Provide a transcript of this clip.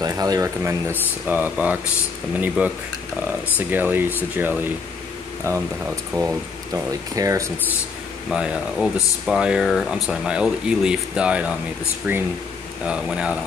I highly recommend this box, the mini book, Sigelei, I don't know how it's called. Don't really care since my old Aspire, I'm sorry, my old E-Leaf died on me. The screen went out on.